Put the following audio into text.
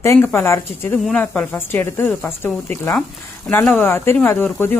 தேங்காய் பால் அரைச்சி வச்சது மூணாவது பால் ஃபஸ்ட்டு எடுத்து ஃபஸ்ட்டு ஊற்றிக்கலாம். நல்லா திரும்பி அது ஒரு கொதி.